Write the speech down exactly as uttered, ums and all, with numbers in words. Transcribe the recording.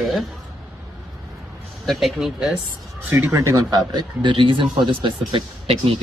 The technique is three D printing on fabric. The reason for the specific technique.